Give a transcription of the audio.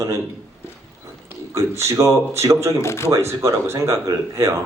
저는 그 직업적인 목표가 있을 거라고 생각을 해요.